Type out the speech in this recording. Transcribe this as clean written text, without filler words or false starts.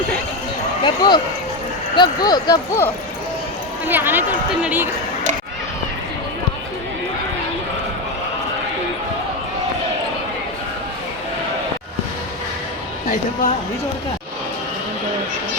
ಗಬ್ಬು ಗಬ್ಬು ಗಬ್ಬು. ಅಲ್ಲಿ ಆನೆ ತೋರಿಸ್ತೀನಿ ನೋಡಿ ಈಗ. ಆಯ್ತಪ್ಪ.